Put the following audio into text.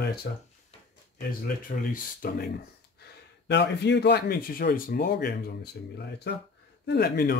Is literally stunning. Now, if you'd like me to show you some more games on the simulator, then let me know.